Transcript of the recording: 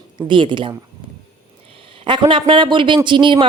দিয়ে দিলাম। এখন আপনারা বলবেন চিনির।